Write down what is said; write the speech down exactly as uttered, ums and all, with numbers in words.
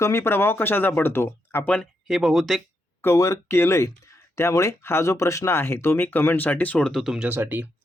कमी प्रभाव कशाचा पडतो? आपण हे बहुतेक कवर केलं आहे, त्यामुळे हा जो प्रश्न आहे तो मी कमेंटसाठी सोडतो तुमच्यासाठी.